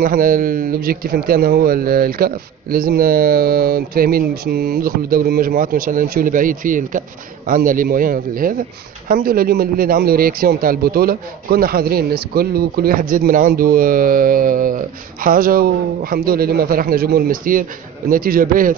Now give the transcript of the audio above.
نحن l'objectif نتاعنا هو الكاف، لازمنا متفاهمين باش ندخلوا دوري المجموعات وان شاء الله نمشيو لبعيد في الكاف، عندنا les moyens لهذا. الحمد لله اليوم الأولاد عملوا réaction تاع البطولة، كنا حاضرين الناس الكل وكل واحد زاد من عنده حاجة، والحمد لله اليوم فرحنا جمهور المستير، النتيجة باهيه.